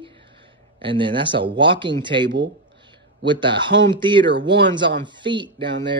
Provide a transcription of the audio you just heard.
And then that's a walking table with the home theater ones on feet down there.